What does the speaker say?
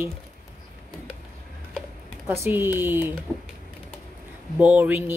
Kasi boring.